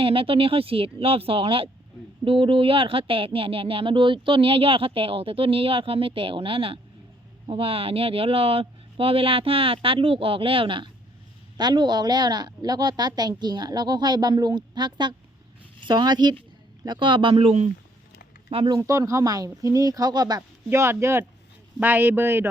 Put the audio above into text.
เห็นไหมต้นนี้เขาฉีดรอบสองแล้ว ดูยอดเขาแตกเนี่ยมาดูต้นนี้ยอดเขาแตกออกแต่ต้นนี้ยอดเขาไม่แตกออกนั่นน่ะ เพราะว่าเนี่ยเดี๋ยวรอพอเวลาถ้าตัดลูกออกแล้วน่ะ ตัดลูกออกแล้วน่ะ แล้วก็ตัดแต่งกิ่งอ่ะเราก็ค่อยบำรุงพักสัก2 อาทิตย์ แล้วก็บำรุงต้นเขาใหม่ ทีนี้เขาก็แบบยอดเยิดใบเบยดอก